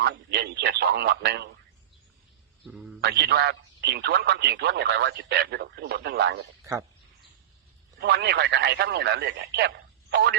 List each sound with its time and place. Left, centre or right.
0.0 s speech: right
2.6 s a man's voice: centre
3.0 s speech: right
8.0 s speech: right